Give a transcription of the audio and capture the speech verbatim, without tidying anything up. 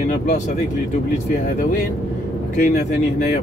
كاينه البلاصة هذيك اللي دوبليت فيها هذا وين، وكاينه ثاني هنايا.